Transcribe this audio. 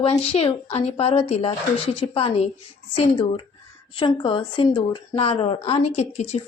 भगवान शिव आणि पार्वतीला तुळशीची पाने, सिंदूर, शंख, सिंदूर, नारळ आणि केतकीची.